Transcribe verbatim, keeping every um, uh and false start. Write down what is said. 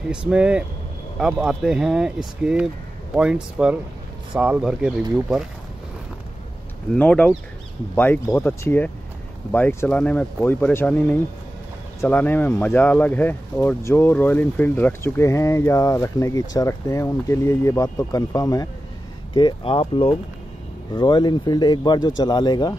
इसमें अब आते हैं इसके पॉइंट्स पर, साल भर के रिव्यू पर। No doubt bike बहुत अच्छी है, बाइक चलाने में कोई परेशानी नहीं, चलाने में मज़ा अलग है। और जो रॉयल इनफील्ड रख चुके हैं या रखने की इच्छा रखते हैं उनके लिए ये बात तो कंफर्म है कि आप लोग रॉयल इनफील्ड एक बार जो चला लेगा।